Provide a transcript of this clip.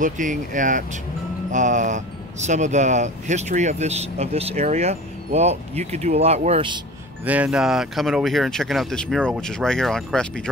Looking at some of the history of this area, well, you could do a lot worse than coming over here and checking out this mural, which is right here on Crespi.